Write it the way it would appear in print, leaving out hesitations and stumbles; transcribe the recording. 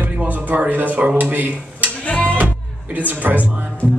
Anybody wants a party, that's where we'll be. We did some Priceline.